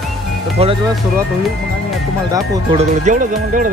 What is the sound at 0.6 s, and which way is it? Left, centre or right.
Speech, right.